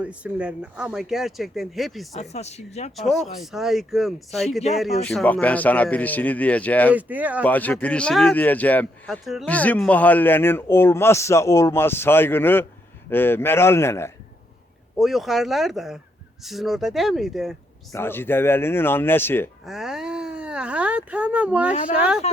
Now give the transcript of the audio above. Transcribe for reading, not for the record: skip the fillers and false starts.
İsimlerini ama gerçekten hepsi Asas Şilcap çok saygın, saygıdeğer insanlardı. Şimdi bak ben sana birisini diyeceğim. Bacı birisini diyeceğim. Hatırlat. Bizim mahallenin olmazsa olmaz saygını Meral Nene. O yukarılarda. Sizin orada değil miydi? Naci Develi'nin annesi. Ha, tamam o aşağı.